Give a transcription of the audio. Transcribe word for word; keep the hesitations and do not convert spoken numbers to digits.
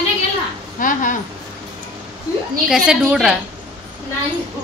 हाँ हाँ, कैसे ढूंढ रहा है? नहीं।